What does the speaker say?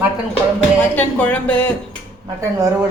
Mutton குழம்பு. Mutton குழம்பு. Mutton வறுவல்.